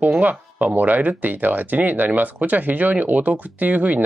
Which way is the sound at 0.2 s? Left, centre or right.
Right.